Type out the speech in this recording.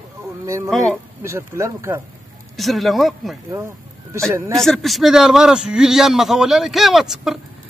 Men muny bişirip bilermikäm? Bişirip bileňokmy? Ýok. Bişenine. Bişirip pişme däl bar şu ýüz ýanmasa bolýar. Käwagt bir.